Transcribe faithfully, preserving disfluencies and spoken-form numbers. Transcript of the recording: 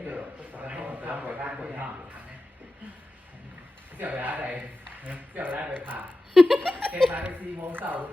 เสียเวลาไหน เสียเวลาไปผ่า เห็นมาไปสี่โมงเช้า.